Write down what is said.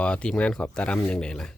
ทีมงานขอบตาดำจั่งใดล่ะ